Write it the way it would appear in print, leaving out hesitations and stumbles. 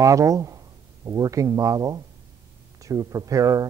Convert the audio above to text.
Model, a working model, to prepare